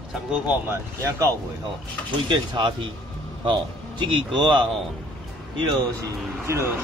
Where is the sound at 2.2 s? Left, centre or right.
Right.